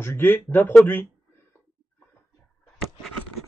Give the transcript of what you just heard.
Conjugué d'un produit.